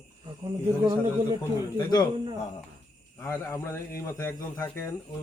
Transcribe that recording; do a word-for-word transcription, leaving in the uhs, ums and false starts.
কোনো দুর্ঘটনা করলে ফোন দিবেন, তাই তো? হ্যাঁ। আর আপনার এই মাথায় একজন থাকেন ওই।